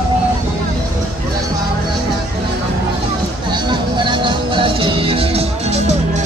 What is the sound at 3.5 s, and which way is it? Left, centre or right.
Music, centre.